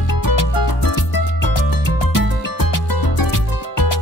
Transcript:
(no speech)